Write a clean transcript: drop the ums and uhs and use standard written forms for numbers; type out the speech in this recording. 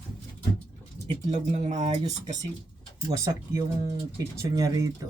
itlog ng maayos kasi wasak yung pitso niya rito.